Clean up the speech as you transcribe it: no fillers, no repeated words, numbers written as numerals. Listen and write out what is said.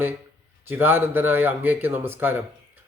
ചിദാനന്ദനായ അങ്ങേക്ക് നമസ്കാരം.